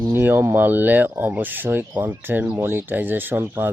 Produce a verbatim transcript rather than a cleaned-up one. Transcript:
নিয়ম মানলে অবশ্যই কন্টেন্ট মনিটাইজেশন পাবে।